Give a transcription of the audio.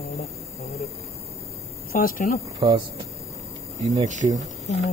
Fast है ना? Fast, inactive.